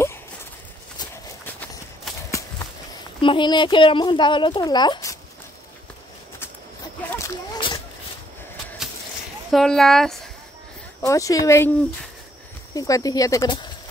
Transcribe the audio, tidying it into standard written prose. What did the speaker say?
Imagínate que hubiéramos andado al otro lado. Son las 8 y 20, 57 creo.